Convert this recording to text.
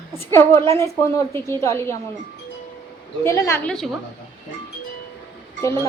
असं काय बोलला नाहीस फोनवरती की ट्रॉली घ्या म्हणून. त्याला लागलं शुभ, त्याला.